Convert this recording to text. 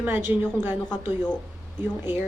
Imagine nyo kung gaano katuyo yung air.